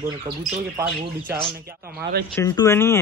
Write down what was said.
कबूतरों के पास वो बेचारों ने क्या, तो हमारा एक चिंटू है नहीं है।